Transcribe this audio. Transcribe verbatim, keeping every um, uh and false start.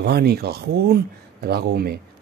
जवानी का खून रगों में।